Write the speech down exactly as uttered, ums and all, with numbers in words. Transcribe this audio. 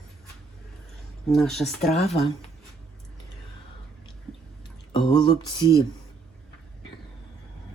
Наша страва. Голубці.